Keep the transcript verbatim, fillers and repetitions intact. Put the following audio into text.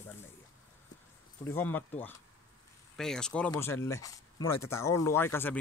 Tuli hommattua P S kolme. Mulla ei tätä ollut aikaisemmin.